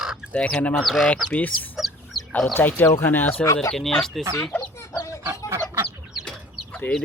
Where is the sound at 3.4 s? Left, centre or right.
Left.